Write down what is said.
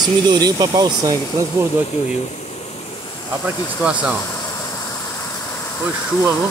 Sumidourinho para pau sangue, transbordou aqui o rio. Olha pra que situação. Foi chuva, viu?